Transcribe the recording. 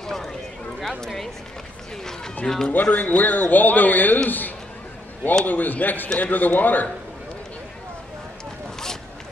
Throughout the race. If you've been wondering where Waldo is, Waldo is next to enter the water.